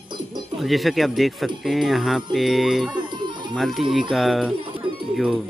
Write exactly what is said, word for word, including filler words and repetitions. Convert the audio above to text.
और जैसा कि आप देख सकते हैं यहाँ पे मालती जी का जो।